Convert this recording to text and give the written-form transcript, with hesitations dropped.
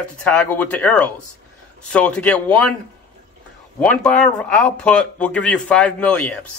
To toggle with the arrows. So to get one bar of output will give you 5 milliamps.